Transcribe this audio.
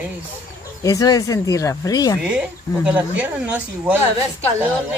Eso es en tierra fría. Sí, porque la tierra no es igual. Ya ves calor.